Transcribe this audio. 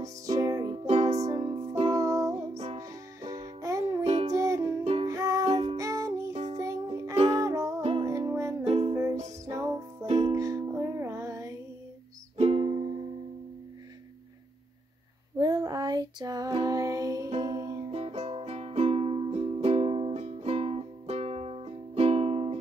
Cherry blossom falls, and we didn't have anything at all. And when the first snowflake arrives, will I die?